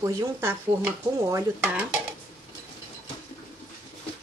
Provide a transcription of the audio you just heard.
Depois de untar a forma com óleo, tá?